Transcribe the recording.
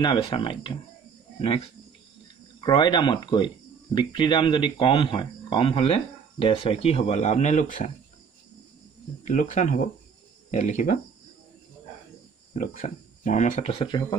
কিনা বেচাৰ মাধ্যম। নেক্সট, ক্ৰয় দামতকৈ বিক্ৰী দাম যদি কম হয়, কম হ'লে ডেছ হয়, কি হ'ব? লাভ নে লোকচান? লোকচান হ'ব। ইয়াত লিখিবা লোকচান। মৰমৰ ছাত্ৰ ছাত্ৰীসকল।